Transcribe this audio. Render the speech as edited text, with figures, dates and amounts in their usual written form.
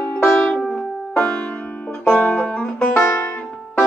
(no speech)